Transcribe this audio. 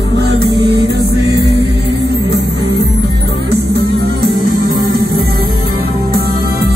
Mal wiedersehen.